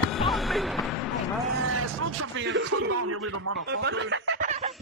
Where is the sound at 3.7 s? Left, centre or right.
Right.